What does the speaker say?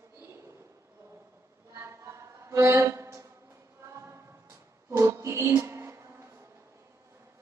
12, 14.